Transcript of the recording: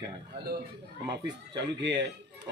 हम ऑफिस चालू किए हैं।